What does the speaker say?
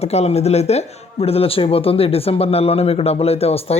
పథకాల నిధులైతే విడుదల చేయబోతుంది. డిసెంబర్ నెలలోనే మీకు డబ్బులు అయితే వస్తాయి.